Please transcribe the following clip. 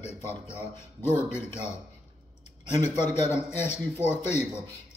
Father God. Glory be to God. Heavenly Father God, I'm asking you for a favor.